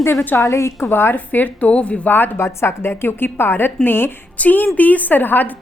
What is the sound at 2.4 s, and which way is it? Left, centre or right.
A woman's voice, left.